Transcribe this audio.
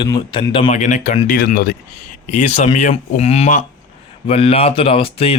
തന്റെ മകനെ കണ്ടിരുന്നത്. ഈ സമയം ഉമ്മ വല്ലാത്തൊരവസ്ഥയിൽ.